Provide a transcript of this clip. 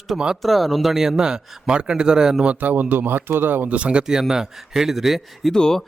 ಮಾತ್ರ ನೋಂದಣಿಯನ್ನ ಮಾಡ್ಕೊಂಡಿದ್ದಾರೆ ಅನ್ನುವಂಥ ಒಂದು ಮಹತ್ವದ ಒಂದು ಸಂಗತಿಯನ್ನ ಹೇಳಿದ್ರಿ. ಇದು.